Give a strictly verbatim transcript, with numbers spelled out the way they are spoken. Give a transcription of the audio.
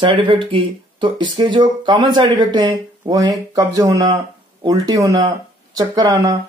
Side effect की, तो इसके जो common side effect हैं वो हैं कब्ज होना, उल्टी होना, चक्कर आना।